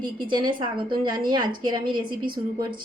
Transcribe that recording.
কিচেনে স্বাগতম জানিয়ে আজকের আমি রেসিপি শুরু করছি।